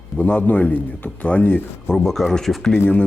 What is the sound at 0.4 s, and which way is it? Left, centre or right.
Speech, left.